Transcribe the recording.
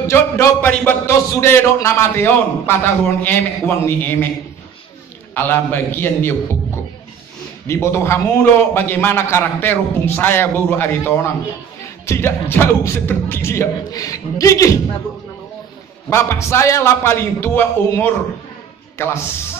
Jot do paribatos sude do namateon pataruhon emek uang ni emek. Alam bagian dia buku. Di boto hamudo bagaimana karakter upung saya baru Aritonang. Tidak jauh seperti dia. Gigih. Bapak saya lah paling tua umur kelas.